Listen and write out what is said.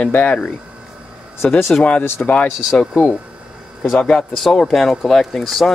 Battery. So this is why this device is so cool, because I've got the solar panel collecting sun.